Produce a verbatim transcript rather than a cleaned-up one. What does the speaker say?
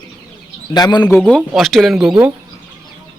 Diamond ঘুঘু, Australian ঘুঘু।